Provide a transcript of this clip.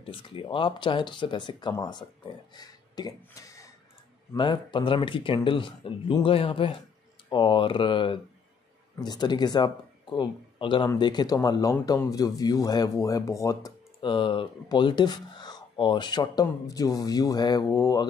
के लिए, और आप चाहें तो उससे पैसे कमा सकते हैं। ठीक है, मैं 15 मिनट की कैंडल लूँगा यहाँ पे, और जिस तरीके से आपको अगर हम देखें तो हमारा लॉन्ग टर्म जो व्यू है वो है बहुत पॉजिटिव, और शॉर्ट टर्म जो व्यू है वो।